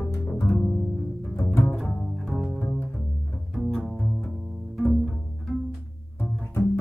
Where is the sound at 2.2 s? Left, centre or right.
Centre.